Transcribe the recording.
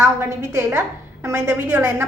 நான் உங்கள் நிவி டெய்லர். நம்ம இந்த வீடியோவில் என்ன